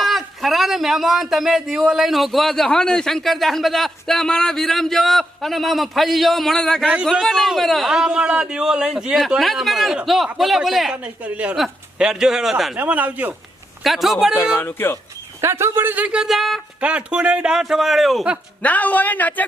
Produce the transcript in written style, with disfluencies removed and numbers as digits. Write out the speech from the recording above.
ખરા ને મહેમાન, તમે દીવો લઈને હોગવા જહો ને શંકરદાસ બધા, તો અમારા વિરામ જેવો અને મારા મફાજી જેવો માણસ આખા ગામમાં નહીં મરે. ના મળે, દીવો લઈને જઈએ તોય ના ના જ મરે. મળે. જો બોલે બોલે. ચર્ચા નહીં કરી લે હેડો. હેડજો હેડો તાન. મહેમાન આવજો. કાઠું પડ્યું. કરવાનું કયો? કાઠું પડ્યું શંકરદા. કાઠું નહીં, દાંત વાળ્યો. ના હોય નાચે.